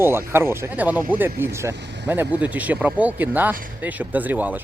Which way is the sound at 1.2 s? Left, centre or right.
Right.